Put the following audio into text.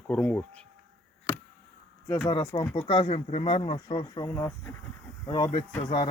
Кормушці. Це зараз вам покажемо примерно, що у нас робиться зараз.